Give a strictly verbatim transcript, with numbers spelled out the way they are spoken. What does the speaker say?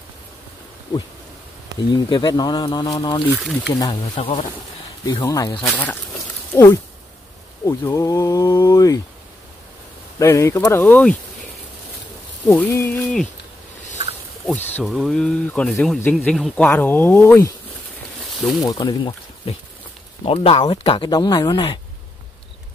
Ui, thì như cái vết nó nó nó nó đi đi trên này rồi sao các bác ạ? Đi hướng này rồi sao các bác ạ? Ui, ôi rồi. Đây này các bác ơi. Ui. Ôi trời ơi, con này dính dính dính hôm qua rồi. Đúng rồi, con này dính qua. Đây, nó đào hết cả cái đống này luôn này.